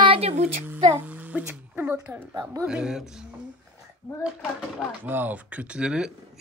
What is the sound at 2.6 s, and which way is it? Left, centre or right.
Speech, centre.